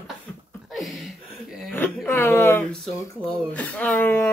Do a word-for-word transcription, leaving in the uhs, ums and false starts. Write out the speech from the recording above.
Oh, you're so close.